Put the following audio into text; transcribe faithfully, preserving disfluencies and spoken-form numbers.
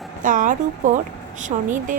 তার উপর শনিদেব।